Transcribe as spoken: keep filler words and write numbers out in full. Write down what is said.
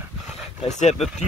I said, but.